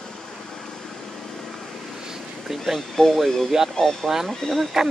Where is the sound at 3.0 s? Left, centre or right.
Centre.